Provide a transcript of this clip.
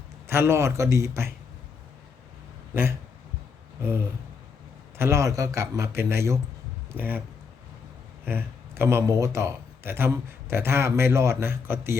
ถ้ารอดก็ดีไป นะ ถ้ารอดก็กลับมาเป็นนายกนะครับ นะก็มาโม้ต่อแต่ถ้าไม่รอดนะก็เตรียม